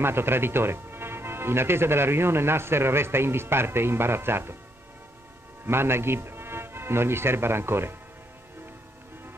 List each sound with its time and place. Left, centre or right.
0.0 s speech: right
5.7 s a man's voice: right